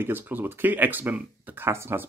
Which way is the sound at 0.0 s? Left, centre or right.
Right.